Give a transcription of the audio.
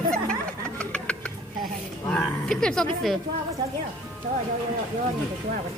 특별 서비스. 좋아하고 저기요. 저 언니도 좋아하고.